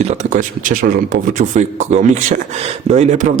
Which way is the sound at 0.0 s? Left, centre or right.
Right.